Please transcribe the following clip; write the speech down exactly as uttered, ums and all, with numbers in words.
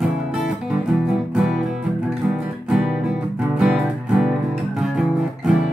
(no speech)